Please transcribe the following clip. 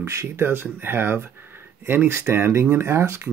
She doesn't have any standing in asking.